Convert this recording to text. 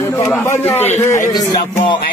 Ay misira fo.